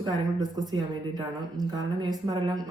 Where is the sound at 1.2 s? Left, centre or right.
Centre.